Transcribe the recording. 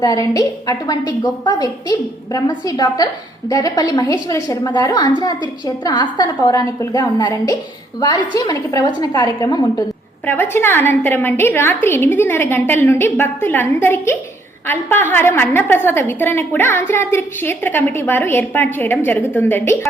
రండి. అటువంటి గొప్ప వ్యక్తి బ్రహ్మశ్రీ డాక్టర్ గర్రెపల్లి మహేశ్వర శర్మ గారు అంజనాద్రి క్షేత్ర ఆస్థాన పౌరాణికులుగా ఉన్నారండి. వారిచే మనకి ప్రవచన కార్యక్రమం ఉంటుంది. ప్రవచన అనంతరం అండి రాత్రి 8:30 గంటల నుండి భక్తులందరికీ అల్పాహారం, అన్నప్రసాద వితరణ కూడా అంజనాద్రి క్షేత్ర కమిటీ వారు ఏర్పాటు చేయడం జరుగుతుందండి.